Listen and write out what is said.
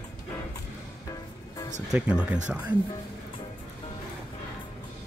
So taking a look inside.